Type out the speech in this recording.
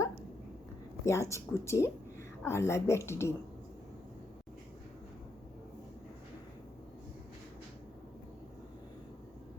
পেঁয়াজ কুচি, আর লাগবে একটি ডিম।